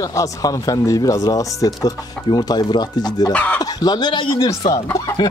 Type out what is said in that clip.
Az hanımefendiyi biraz rahatsız ettik. Yumurtayı bıraktı gidiyor. Lan nereye gidiyorsun?